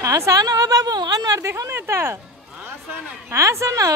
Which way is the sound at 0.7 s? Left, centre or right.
Right.